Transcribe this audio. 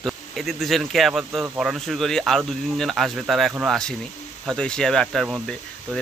তো এদের দুজনকে আপাতত পড়ানো শুরু করি, আরও দু তিনজন আসবে, তারা এখনও আসেনি, হয়তো এসে যাবে 8টার মধ্যে। তো।